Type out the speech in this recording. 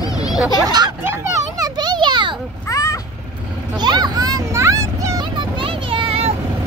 You're not doing it in the video. You are not doing the video.